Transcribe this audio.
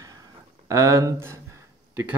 And the